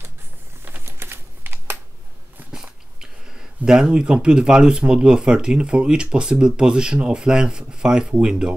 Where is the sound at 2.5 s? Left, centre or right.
Centre.